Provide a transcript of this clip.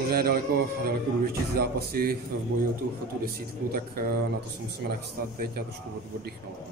Samozřejmě daleko, daleko důležitější zápasy v boji o tu desítku, tak na to se musíme nachystat teď a trošku oddychnout.